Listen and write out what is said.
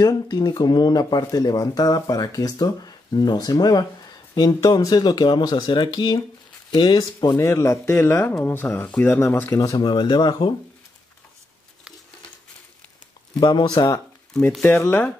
Tiene como una parte levantada para que esto no se mueva. Entonces lo que vamos a hacer aquí es poner la tela. Vamos a cuidar nada más que no se mueva el de abajo. Vamos a meterla.